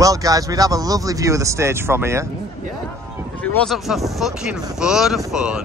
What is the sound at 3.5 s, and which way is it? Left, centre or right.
Speech, centre.